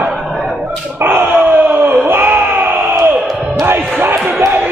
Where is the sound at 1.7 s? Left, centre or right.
Right.